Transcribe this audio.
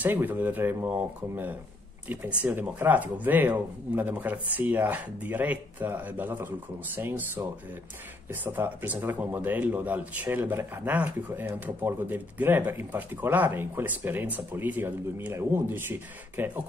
Seguito vedremo come il pensiero democratico, ovvero una democrazia diretta basata sul consenso, è stata presentata come modello dal celebre anarchico e antropologo David Graeber, in particolare in quell'esperienza politica del 2011 che